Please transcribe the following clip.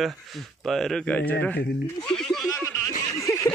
बाहिर काटेर।